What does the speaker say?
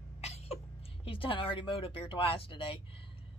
He's done already mowed up here twice today.